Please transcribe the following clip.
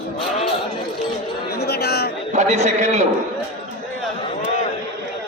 10 సెకండ్లు.